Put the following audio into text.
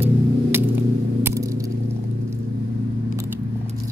(no speech)